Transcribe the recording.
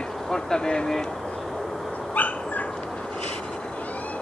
Porta bene.